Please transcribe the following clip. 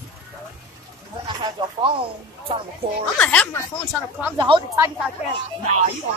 You better not have your phone trying to record. I'm gonna have my phone trying to record. I'm gonna hold it tight as I can. Nah, you gonna.